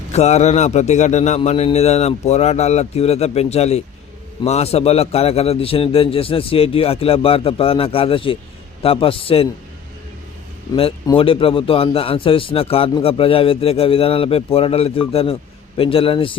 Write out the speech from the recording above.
కారణ ప్రతిఘటన మన నిదానం, పోరాటాల తీవ్రత పెంచాలి. మహాసభలో కార్యకర్తల దిశానిర్దేశం చేసిన సిఐటియు అఖిల భారత ప్రధాన కార్యదర్శి తపస్ సేన్. మోడీ ప్రభుత్వం అనుసరిస్తున్న కార్మిక ప్రజా వ్యతిరేక విధానాలపై పోరాటాల తీవ్రతను పెంచాలని.